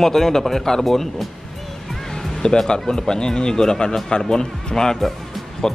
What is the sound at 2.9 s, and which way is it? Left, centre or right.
Speech, left.